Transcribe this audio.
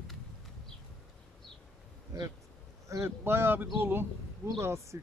Evet, bayağı bir dolu. Bunu da az.